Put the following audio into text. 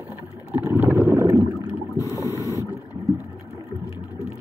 (no speech)